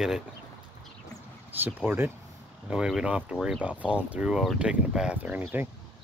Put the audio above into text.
Get it supported. That way we don't have to worry about falling through while we're taking a bath or anything.